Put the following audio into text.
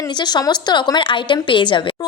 নিচে সমস্ত রকমের আইটেম পেয়ে যাবে।